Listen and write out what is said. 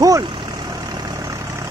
Full.